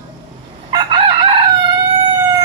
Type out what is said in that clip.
(no speech)